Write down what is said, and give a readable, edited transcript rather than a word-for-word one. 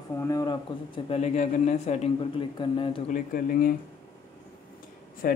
Phone है और आपको सबसे पहले क्या करना है, सेटिंग पर क्लिक करना है। तो क्लिक कर लेंगे।